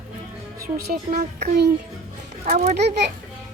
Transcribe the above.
Şimşek McQueen. Aa, burada da.